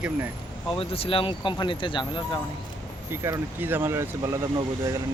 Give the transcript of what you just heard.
কেমনে? অবৈধ ছিলাম কোম্পানিতে ঝামেলার কারণে। কি কারণে, কি ঝামেলা হয়েছে বললাম আপনি অবৈধ হয়ে গেলেন?